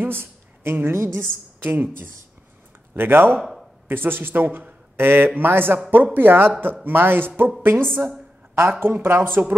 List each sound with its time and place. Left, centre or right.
0.0 s a woman's voice: right
3.3 s speech: centre
3.9 s a man's voice: right